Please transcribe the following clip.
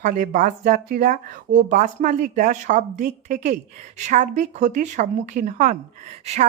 ফলে বাস যাত্রীরা ও বাস মালিকরা সব দিক থেকেই সার্বিক ক্ষতির সম্মুখীন হন।